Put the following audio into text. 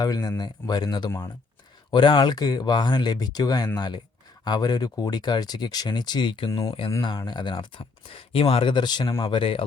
നിന്ന് വരുന്നതുമാണ്. ഒരാൾക്ക് വാഹനം ലഭിക്കുക എന്നാൽ അവരൊരു കൂടിക്കാഴ്ചയ്ക്ക് ക്ഷണിച്ചിരിക്കുന്നു എന്നാണ് അതിനർത്ഥം. ഈ മാർഗദർശനം അവരെ.